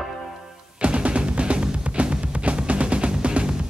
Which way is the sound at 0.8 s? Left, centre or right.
Right.